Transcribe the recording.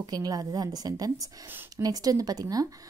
ஓகேங்களா? அதுதான் அந்த சென்டென்ஸ். நெக்ஸ்ட் வந்து பார்த்திங்கன்னா,